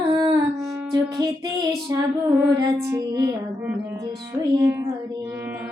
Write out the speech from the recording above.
চোখেতে সাগর আছে আগুন যে সই ধরে না।